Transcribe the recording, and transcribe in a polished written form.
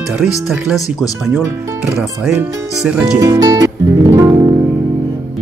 Guitarrista clásico español Rafael Serrallés.